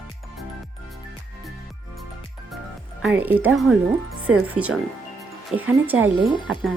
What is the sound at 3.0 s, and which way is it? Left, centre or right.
Speech, centre.